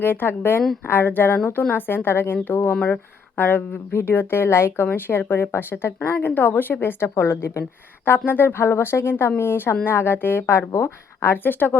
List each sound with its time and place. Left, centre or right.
0.0 s a woman's voice: left
3.9 s a woman's voice: left
8.0 s a woman's voice: left
10.8 s speech: left
11.4 s speech: left